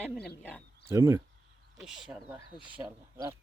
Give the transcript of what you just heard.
Eminim yani. Değil mi? İnşallah, inşallah.